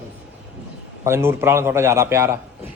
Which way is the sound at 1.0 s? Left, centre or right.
Centre.